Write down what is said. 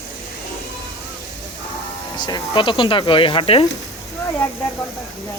আচ্ছা, কতক্ষণ থাকো এই হাটে? ওই 1-1.5 ঘন্টা।